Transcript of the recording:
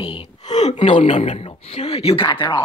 No, no, no, no. You got that all.